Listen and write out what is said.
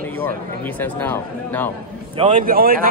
New York, and he says no, no. The only